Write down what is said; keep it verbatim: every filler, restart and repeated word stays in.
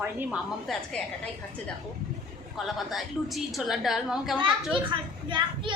হয়নি। মাম্মাম তো আজকে একা একাই খাচ্ছে। দেখো, কলা পাতায় লুচি, ছোলার ডাল। মামা, কেমন খাচ্ছ?